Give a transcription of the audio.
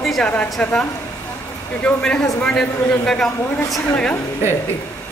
ही ज़्यादा अच्छा था, क्योंकि वो मेरे हस्बैंड है तो मुझे उनका काम बहुत अच्छा लगा।